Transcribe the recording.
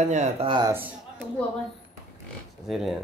Niya, taas. Tubo ba? Cecilia.